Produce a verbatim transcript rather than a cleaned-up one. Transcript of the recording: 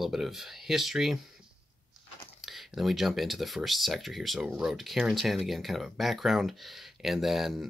Little bit of history. And then we jump into the first sector here. So Road to Carentan, again, kind of a background, and then